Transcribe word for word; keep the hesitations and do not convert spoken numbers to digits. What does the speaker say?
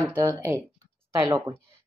Ei, stai locului.